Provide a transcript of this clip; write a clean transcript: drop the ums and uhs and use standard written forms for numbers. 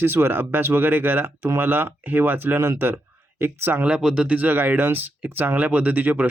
अभ्यास वगैरे करा. तुम्हाला हे वाचल्यानंतर एक चांगल्या पद्धतीचं गायडन्स, एक चांगल्या पद्धतीचे प्रश्न.